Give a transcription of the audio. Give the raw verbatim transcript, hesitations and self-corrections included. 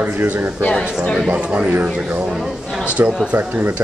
Started using acrylics probably about twenty years ago and still perfecting the